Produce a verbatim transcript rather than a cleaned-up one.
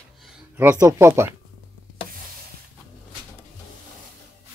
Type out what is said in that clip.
Ростов папа.